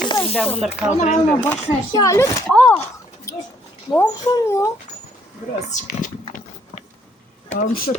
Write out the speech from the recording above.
Ben bunları kaldırayım. Alma, boş ver şimdi. Ya lütfen. Ah. Ne yapıyorsun ya? Birazcık. Almış.